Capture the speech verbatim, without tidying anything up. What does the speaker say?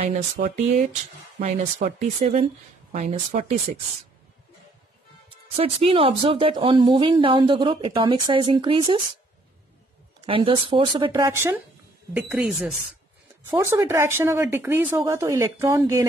Minus forty-eight, minus forty-seven, minus forty-six. So it's been observed that on moving down the group, atomic size increases and thus force of attraction decreases. Force of attraction अगर decrease होगा तो electron gain.